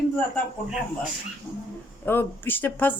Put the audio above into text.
Zaten kurban var. O işte.